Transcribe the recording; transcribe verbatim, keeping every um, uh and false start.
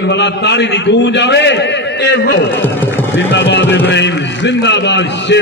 वाला ताड़ी दी गूंज आवे। ए जिंदाबाद इब्राहिम, जिंदाबाद।